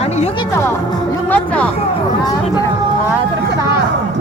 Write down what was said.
아니, 6이죠? 6 맞죠? 아, 그렇구나.